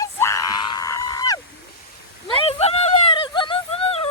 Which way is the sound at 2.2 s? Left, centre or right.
Centre.